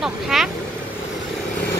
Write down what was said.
Đồng Tháp.